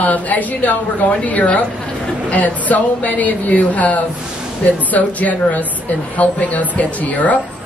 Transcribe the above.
As you know, we're going to Europe, and so many of you have been so generous in helping us get to Europe.